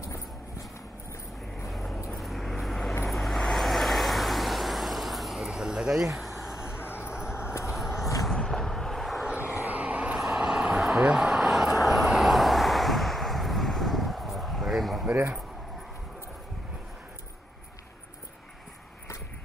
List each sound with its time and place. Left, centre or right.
0.0 s clip-clop: left
1.7 s vehicle: centre
6.8 s a sound: left
7.7 s vehicle: centre
9.4 s vehicle: right
10.3 s vehicle: centre
15.0 s a sound: right